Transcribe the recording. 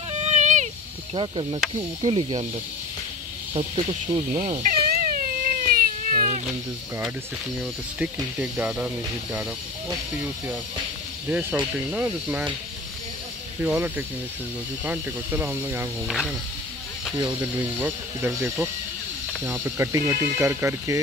तो क्या करना, क्यों क्यों नहीं गया अंदर? अब देखो शूज़ ना। Rather than this guard is sitting here with a stick, he'll take Dada and he'll hit Dada. What's the use here? They're shouting, no, this man. See, all are taking the shoes off. You can't take off. चलो हम लोग यहाँ घूमेंगे ना। See how they're doing work. इधर देखो, यहाँ पे कटिंग वटिंग कर करके।